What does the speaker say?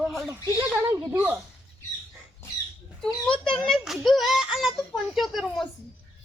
કેટલા જણા કીધું? 74 ને કીધું હે અને તું 75 માં છે.